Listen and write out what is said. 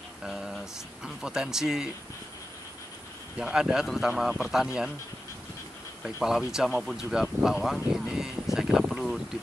Potensi yang ada terutama pertanian, baik palawija maupun juga bawang ini saya kira perlu.